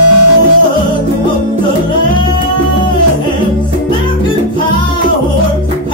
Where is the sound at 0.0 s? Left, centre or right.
Left.